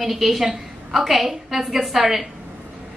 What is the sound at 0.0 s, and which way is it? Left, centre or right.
A woman's voice, centre.